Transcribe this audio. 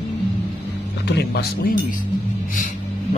Ito lang mas uy.